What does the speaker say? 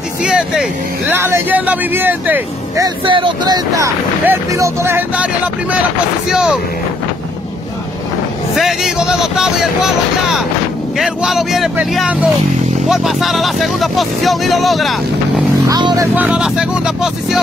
17, la leyenda viviente, el 030, el piloto legendario en la primera posición. Seguido de Dotado y el Gualo allá, que el Gualo viene peleando por pasar a la segunda posición y lo logra. Ahora el Gualo a la segunda posición.